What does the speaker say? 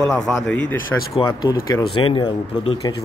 Lavada aí, deixar escoar todo o querosene, o produto que a gente